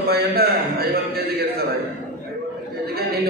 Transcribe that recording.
ರೂಪಾಯಿಯನ್ನ 50 ಕೆಜಿಗೆ ಇರ್ತಾರೆ. 50 ಕೆಜಿಗೆ ನಿನ್ನೆ.